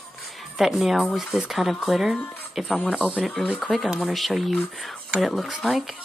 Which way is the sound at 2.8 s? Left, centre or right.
Centre.